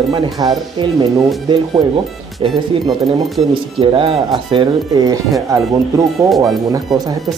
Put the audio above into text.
Manejar el menú del juego, es decir, no tenemos que ni siquiera hacer algún truco o algunas cosas especiales.